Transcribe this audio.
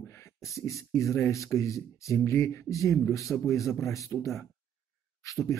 с израильской земли землю с собой забрать туда, чтобы